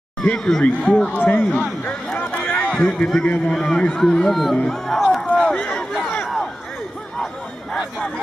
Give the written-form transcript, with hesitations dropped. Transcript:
Hickory 14. Putting it together on the high school level now.